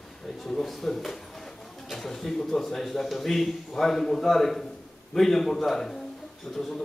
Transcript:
Aici e un loc sfânt. Asta știm cu toți aici. Dacă vii cu haine murdare, cu mâine murdare, într-o.